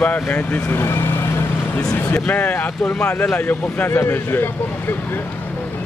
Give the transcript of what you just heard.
Va gagner 2-0. Je suis fier. Mais actuellement, là, j'ai confiance à mes joueurs.